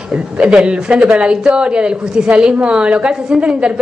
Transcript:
Del Frente para la Victoria, del justicialismo local, se sienten interpelados.